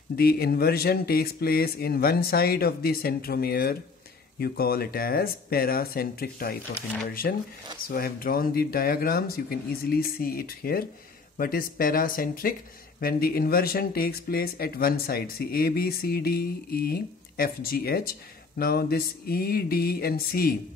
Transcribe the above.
The inversion takes place in one side of the centromere, you call it as paracentric type of inversion. So I have drawn the diagrams, you can easily see it here. What is paracentric? When the inversion takes place at one side, see A, B, C, D, E, F, G, H. Now this E, D and C,